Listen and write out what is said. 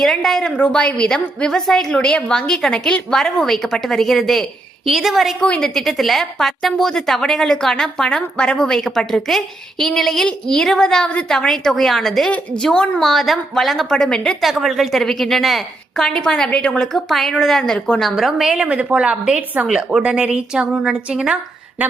2000 ரூபாய் வீதம் விவசாயிகளுடைய வங்கி கணக்கில் வரவு வைக்கப்பட்டு வருகிறது. இதுவரைக்கும் இந்த திட்டத்துல 19 தவணைகளுக்கான பணம் வரவு வைக்கப்பட்டிருக்கு. இந்நிலையில் 20வது தவணை தொகையானது ஜூன் மாதம் வழங்கப்படும் என்று தகவல்கள் தெரிவிக்கின்றன. கண்டிப்பா அந்த அப்டேட் உங்களுக்கு பயனுள்ளதா இருந்திருக்கும் நம்புறோம். மேலும் இது போல அப்டேட்ஸ் உங்களை உடனே ரீச் ஆகணும்னு நினைச்சீங்கன்னா நம்ம